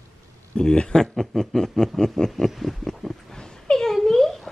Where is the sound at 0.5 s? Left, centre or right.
Centre.